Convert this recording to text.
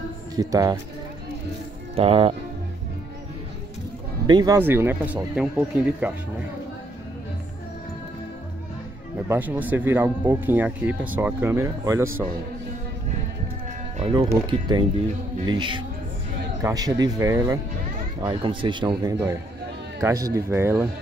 Que tá bem vazio, né, pessoal? Tem um pouquinho de caixa, né? Mas basta você virar um pouquinho aqui, pessoal, a câmera. Olha só. Olha o horror que tem de lixo. Caixa de vela. Aí, como vocês estão vendo, olha. Caixa de vela.